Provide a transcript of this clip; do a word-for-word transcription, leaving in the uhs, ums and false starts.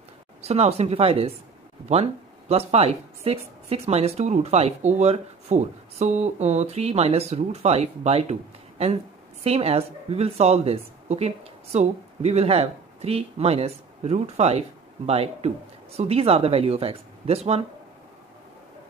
So now simplify this. one plus five, six, six minus two root five over four. So uh, three minus root five by two, and same as we will solve this. Okay, so we will have three minus root five by two. So these are the value of x. This one.